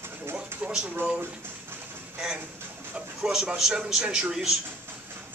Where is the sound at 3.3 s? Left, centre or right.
Centre.